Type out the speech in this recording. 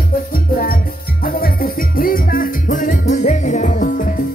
Es cultural, a mover tu cinturita, no le dejan de mirar.